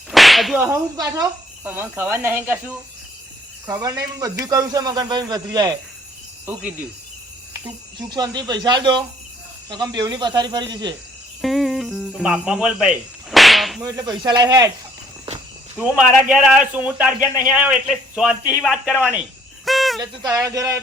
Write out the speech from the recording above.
હજુ હું પાછો. પણ મને ખબર નહીં કશું. ખબર નહીં, મેં બધું કહ્યું છે મગનભાઈ ભત્રીજાએ. શું કીધું? તું સુખ શાંતિ પૈસા આલ દો તો કમ બેવની પથારી ફરી જશે. તું માપમાં બોલ ભાઈ. માપમાં એટલે પૈસા લાય હેડ. તું મારા ઘેર આવ્યો છું, હું તાર ઘેર નહીં આવ્યો, એટલે શાંતિથી વાત કરવાની. એટલે તું તારા ઘેર.